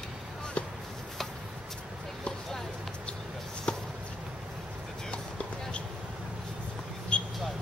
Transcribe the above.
Take this side. The deuce? Yeah.